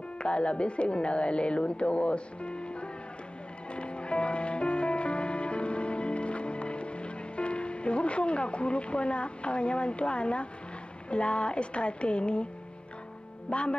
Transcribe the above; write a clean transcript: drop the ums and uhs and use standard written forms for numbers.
Kuqala bese nginakalela uNtokozo. Bekubuhlungu kakhulu ukubona abanye abantwana la estradeni bahamba.